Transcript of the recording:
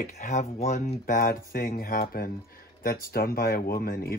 Have one bad thing happen that's done by a woman,